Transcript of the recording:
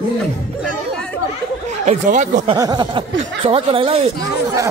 El sobaco. Sobaco la Gladys.